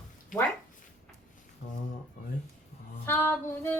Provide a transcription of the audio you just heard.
왜? 아, 왜? 아. 4분의.